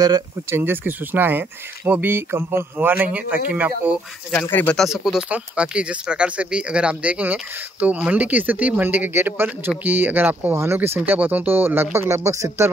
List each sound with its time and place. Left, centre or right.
0.5 s speech: right
4.3 s speech: left
4.8 s speech: centre; by 10.5 s right
10.5 s speech: right
11.0 s speech: right